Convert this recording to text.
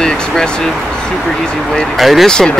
Expressive, super easy way to. Hey, there's some.